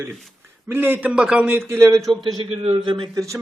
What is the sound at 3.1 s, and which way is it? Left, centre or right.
Speech, right.